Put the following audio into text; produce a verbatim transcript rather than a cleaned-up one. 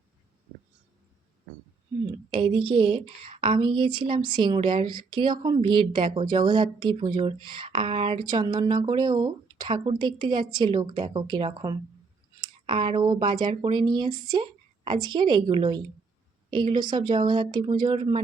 হুম, এইদিকে আমি গিয়েছিলাম সিঙ্গুরে, আর কীরকম ভিড় দেখো জগদ্ধাত্রী পুজোর। আর চন্দননগরেও ঠাকুর দেখতে যাচ্ছে লোক, দেখো কীরকম। আর ও বাজার করে নিয়ে এসছে আজকের এগুলোই, এগুলো সব জগদ্ধাত্রী পুজোর। মানে।